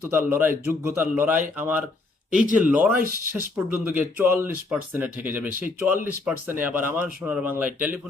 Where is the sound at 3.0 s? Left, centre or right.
Right.